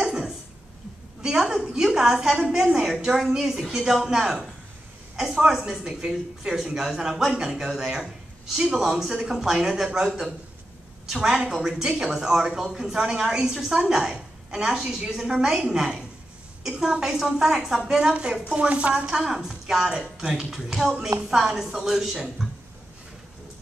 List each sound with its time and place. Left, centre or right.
0.0 s cough: centre
1.2 s a sound: centre
1.8 s a woman's voice: centre